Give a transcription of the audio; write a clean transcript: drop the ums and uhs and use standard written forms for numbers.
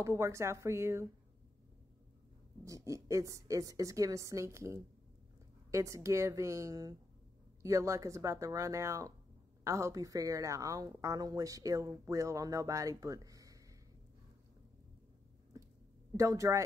Hope it works out for you. It's giving sneaky. It's giving your luck is about to run out. I hope you figure it out. I don't wish ill will on nobody, but don't drag.